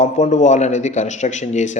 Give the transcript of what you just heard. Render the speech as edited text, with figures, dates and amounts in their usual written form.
Compound wall అనేది construction చేశారు.